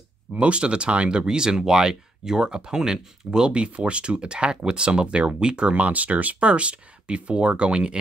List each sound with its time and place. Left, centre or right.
0.3 s speech: right
1.2 s speech: centre